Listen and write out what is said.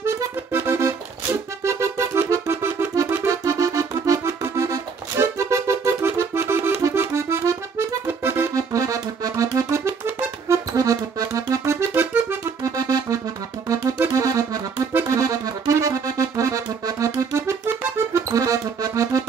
(no speech)